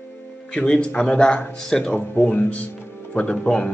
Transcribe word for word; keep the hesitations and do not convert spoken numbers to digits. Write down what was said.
Create another set of bones for the bum.